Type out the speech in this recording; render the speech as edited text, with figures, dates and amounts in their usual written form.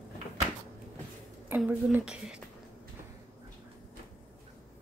And we're gonna get.